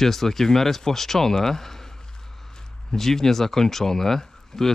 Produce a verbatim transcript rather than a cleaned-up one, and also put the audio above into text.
Jest to takie w miarę spłaszczone, dziwnie zakończone. Tu jest